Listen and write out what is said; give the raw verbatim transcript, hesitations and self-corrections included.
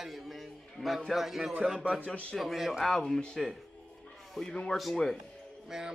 Man, Man, tell, man, tell them about your shit, man, your album and shit. Who you been working with? Man,